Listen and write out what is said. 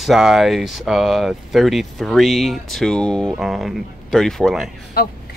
Size 33 to 34 length. Okay.